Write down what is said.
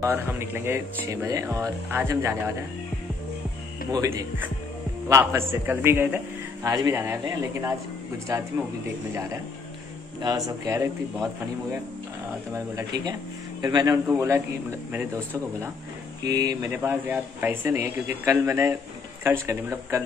और हम निकलेंगे 6 बजे और आज हम जाने वाले हैं मूवी देखने वापस से। कल भी गए थे, आज भी जाने वाले हैं, लेकिन आज गुजराती मूवी देखने जा रहे हैं। सब कह रहे थे बहुत फनी मूवी है, तो मैंने बोला ठीक है। फिर मैंने उनको बोला कि मेरे दोस्तों को बोला कि मेरे पास यार पैसे नहीं है, क्योंकि कल मैंने खर्च कर दिया, मतलब कल।